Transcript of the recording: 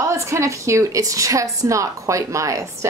While it's kind of cute, it's just not quite my aesthetic.